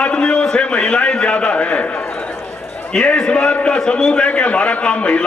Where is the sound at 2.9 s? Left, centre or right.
Centre.